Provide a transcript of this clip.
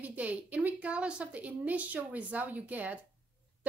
Day, in regardless of the initial result you get, the